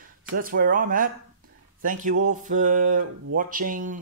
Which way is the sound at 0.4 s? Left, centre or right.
Right.